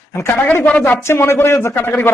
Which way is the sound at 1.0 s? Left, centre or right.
Left.